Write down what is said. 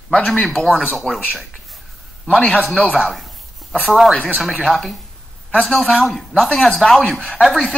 Imagine being born as an oil sheikh. Money has no value. A Ferrari, you think it's going to make you happy? Has no value. Nothing has value. Everything.